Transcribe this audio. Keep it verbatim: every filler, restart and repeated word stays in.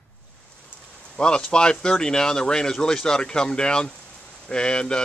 Well, it's five thirty now, and the rain has really started coming down. And uh,